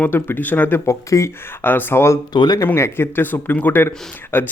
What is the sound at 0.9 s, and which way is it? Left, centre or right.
Speech, left.